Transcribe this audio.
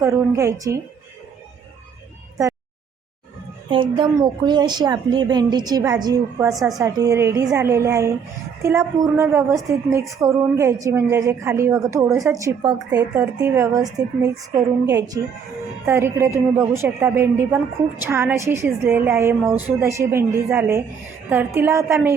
करून घ्यायची. तर एकदम मोकळी अशी आपली भेंडीची भाजी उपवासासाठी रेडी झालेली आहे. तिला पूर्ण व्यवस्थित मिक्स करून घ्यायची, म्हणजे जे खाली वगैरे थोडंसं चिपकते तर ती व्यवस्थित मिक्स करून घ्यायची. तर इकडे तुम्ही बघू शकता, भेंडी पण खूप छान अशी शिजलेली आहे, मौसूद अशी भेंडी झाले. तर तिला आता मी.